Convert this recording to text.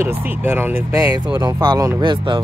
Put a seatbelt on this bag so it don't fall on the rest of